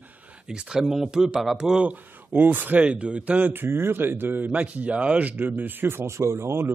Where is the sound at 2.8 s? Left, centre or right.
Right.